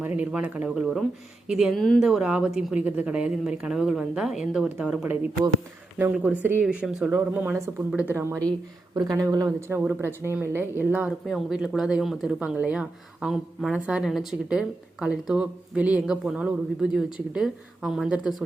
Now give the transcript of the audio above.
மாதிரி நிர்வாண கனவுகள் வரும். இது எந்த ஒரு ஆபத்தையும் குறிக்கிறது கிடையாது. இந்த மாதிரி கனவுகள் வந்தால் எந்த ஒரு தவறும் கிடையாது. இப்போது நான் உங்களுக்கு ஒரு சிறிய விஷயம் சொல்கிறோம். ரொம்ப மனசை புண்படுத்துகிற மாதிரி ஒரு கனவுகள்லாம் வந்துச்சுன்னா ஒரு பிரச்சனையும் இல்லை. எல்லாருக்குமே அவங்க வீட்டில் குலதெய்வம் ஒருத்தர் இருப்பாங்க இல்லையா, அவங்க மனசார நினச்சிக்கிட்டு காலையில் வெளியே எங்கே போனாலும் ஒரு விபூதி வச்சுக்கிட்டு அவங்க மந்திரத்தை சொல்லி.